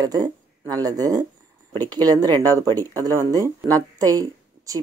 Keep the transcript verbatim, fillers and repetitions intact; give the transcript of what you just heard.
நல்லது. படி கீழேருந்து ரெண்டாவது படி, அதில் வந்து நத்தை.